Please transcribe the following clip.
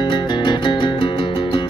(no speech)